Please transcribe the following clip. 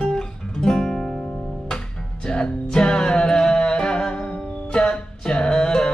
チャッチャララチャッチャ。